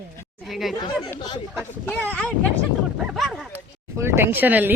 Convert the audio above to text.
ಹೇಗಾಯ್ತು? ಫುಲ್ ಟೆನ್ಷನಲ್ಲಿ.